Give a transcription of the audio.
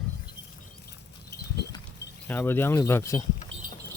આ બધી આમણી ભાગ છે.